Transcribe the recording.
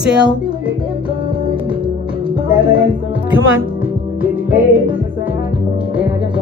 Exhale. 7. Come on. 8.